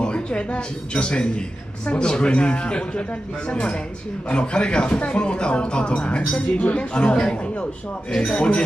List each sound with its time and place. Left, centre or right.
0.0 s a woman's voice: left